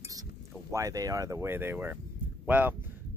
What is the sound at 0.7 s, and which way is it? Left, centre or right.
Speech, right.